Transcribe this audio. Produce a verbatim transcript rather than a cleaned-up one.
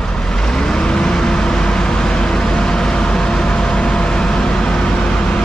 (no speech)